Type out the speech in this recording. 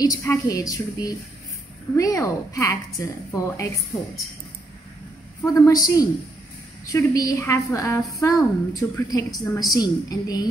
Each package should be well packed for export. For the machine, should be have a foam to protect the machine, and then.